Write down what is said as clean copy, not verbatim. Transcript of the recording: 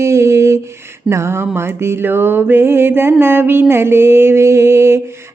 నా మదిలో వేదన వినలేవే.